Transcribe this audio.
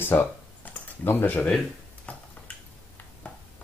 Ça dans de la javel.